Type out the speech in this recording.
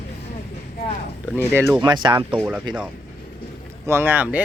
5.9 ตัวนี้ได้ลูกมาสามตัวแล้วพี่น้อง งัวงามเด้